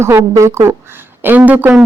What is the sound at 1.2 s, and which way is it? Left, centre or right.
Speech, right.